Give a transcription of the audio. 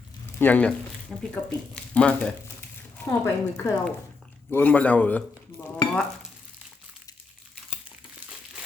ยังเนี่ย น้ำพริกกะปิ มาแต่ ห่อไปมือเคเรา โดนบ่เราเหรอ บอ